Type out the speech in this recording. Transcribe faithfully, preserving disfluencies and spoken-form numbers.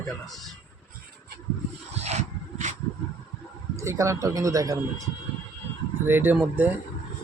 Colour, এই কালারটাও কিন্তু দেখার মতো, রেডের মধ্যে।